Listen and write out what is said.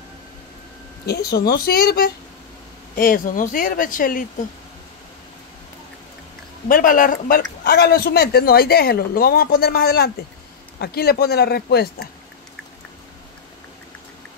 Eso no sirve. Eso no sirve, Chelito. Hágalo en su mente. No, ahí déjelo. Lo vamos a poner más adelante. Aquí le pone la respuesta.